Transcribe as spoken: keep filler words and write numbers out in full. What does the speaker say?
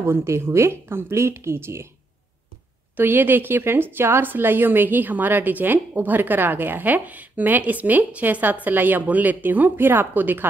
बुनते हुए कंप्लीट कीजिए। तो ये देखिए फ्रेंड्स, चार सिलाइयों में ही हमारा डिजाइन उभर कर आ गया है। मैं इसमें छः सात सिलाइयाँ बुन लेती हूँ, फिर आपको दिखा।